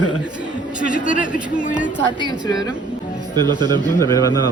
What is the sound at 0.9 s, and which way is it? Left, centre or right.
Speech, left.